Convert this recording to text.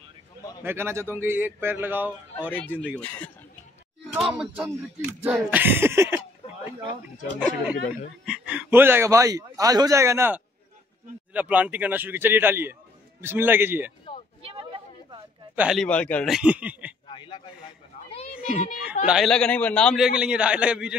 मैं कहना चाहता हूँ कि एक पैर लगाओ और एक जिंदगी बचाओ। रामचंद्र की जय। हो जाएगा भाई, आज हो जाएगा ना। प्लांटिंग करना शुरू कीजिए। चलिए डालिए, बिस्मिल्लाह कीजिए। पहली बार कर रही। राहिला का नहीं, नाम लेंगे राहिला का वीडियो।